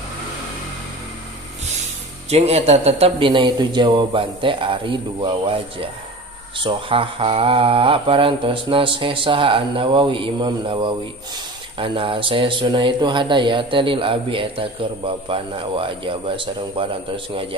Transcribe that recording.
Jeung eta tetep dina itu jawaban teh ari dua wajah. Sohaha parantos nasheh saha An-Nawawi Imam Nawawi. Ana saestuna itu hadaya teh lil abi eta keur bapana wa ajaba sareng parantos.